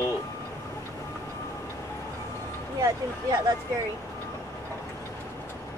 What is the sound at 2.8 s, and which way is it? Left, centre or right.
Speech, right.